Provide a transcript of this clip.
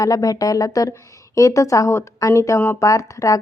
भेटायला तर येतच आहोत. आणि तेव्हा पार्थ राग.